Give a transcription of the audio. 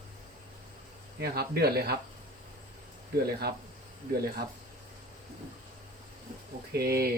เนี่ยครับ เดือดเลยครับ เดือดเลยครับ เดือดเลยครับ โอเค